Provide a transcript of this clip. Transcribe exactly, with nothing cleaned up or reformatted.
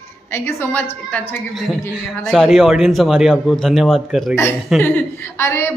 Thank you so much इतना अच्छा gift देने के लिए। हालांकि सारी ऑडियंस हमारी आपको धन्यवाद कर रही है। अरे।